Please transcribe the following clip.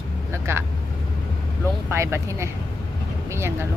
แล้วก็ลงไปบัดทีนี้ มีหยังก็ล